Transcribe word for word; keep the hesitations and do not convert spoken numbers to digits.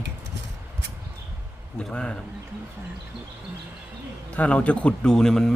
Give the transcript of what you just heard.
แต่ว่า ถ้าเราจะขุดดูเนี่ยมัน